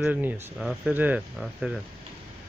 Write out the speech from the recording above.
Yiyorsun. Aferin, aferin.